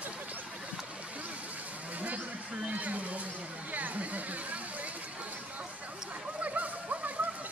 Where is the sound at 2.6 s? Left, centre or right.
Right.